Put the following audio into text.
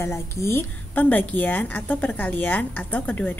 Lagi pembagian atau perkalian atau kedua-duanya.